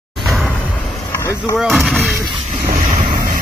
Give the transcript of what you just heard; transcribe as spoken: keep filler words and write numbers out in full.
This is where I'm.